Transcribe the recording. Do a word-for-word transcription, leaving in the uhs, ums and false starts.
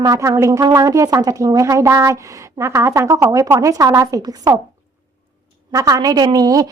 มาทางลิงก์ข้างล่างที่อาจารย์จะทิ้งไว้ให้ได้นะคะ อาจารย์ก็ขออวยพรให้ชาวราศีพฤษภ นะคะ ในเดือนนี้